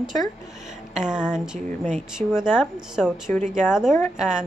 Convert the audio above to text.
And you make two of them, so two together, and